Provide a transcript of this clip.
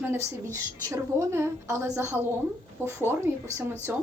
У мене все більш червоне, але загалом по формі, по всьому цьому.